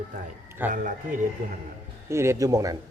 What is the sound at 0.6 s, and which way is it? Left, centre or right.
Speech, centre.